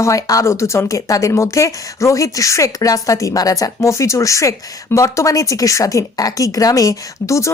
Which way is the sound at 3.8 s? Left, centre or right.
Left.